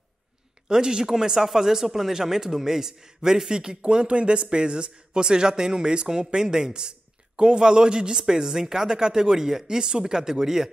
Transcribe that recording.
Antes de começar a fazer seu planejamento do mês, verifique quanto em despesas você já tem no mês como pendentes. Com o valor de despesas em cada categoria e subcategoria,